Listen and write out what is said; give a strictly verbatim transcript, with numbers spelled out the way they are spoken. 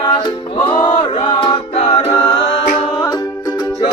Barak Tara.